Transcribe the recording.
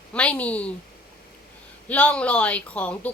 ไม่มี ร่องรอยของตุ๊ก